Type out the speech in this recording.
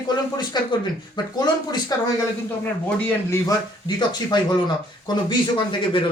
Colon পরিষ্কার করবেন, but colon পরিষ্কার হয়ে গেলে কিন্তু আপনার body and liver detoxify হলো না, কোনো বিষ ওখান থেকে বেরোলো।